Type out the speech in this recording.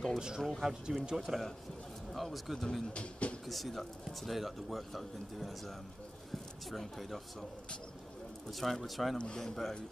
Goalless draw. How did you enjoy today? Yeah. Oh, it was good. I mean, you can see that today that the work that we've been doing is it's really paid off. So we're trying and we're getting better.